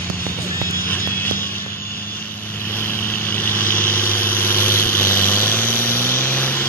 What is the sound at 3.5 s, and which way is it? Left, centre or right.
Vehicle, left.